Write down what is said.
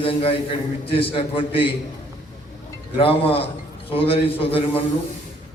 విధంగా ఇక్కడికి విచ్చేసినటువంటి గ్రామ సోదరి సోదరిమణులు,